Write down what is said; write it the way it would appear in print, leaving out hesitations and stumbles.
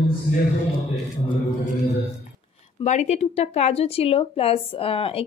സ്നേഹവുമൊക്കെ നമ്മൾ കൊടുക്കുന്നത്. বাড়িতে টুকটাক কাজও ছিল, প্লাস।